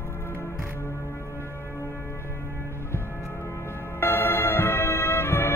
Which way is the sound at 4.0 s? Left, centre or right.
Left.